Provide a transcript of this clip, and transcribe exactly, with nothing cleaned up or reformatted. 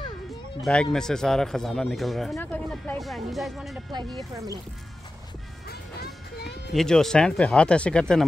Bag में से सारा ख़जाना निकल रहा है। We're not going in the playground. You guys wanted to play here for a minute. ये जो सैंड पे हाथ ऐसे करते हैं ना।